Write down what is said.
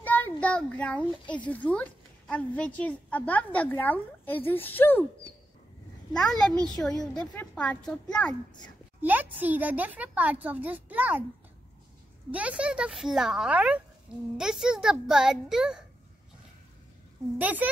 Under the ground is root and which is above the ground is a shoot. Now let me show you different parts of plants. Let's see the different parts of this plant. This is the flower. This is the bud. This is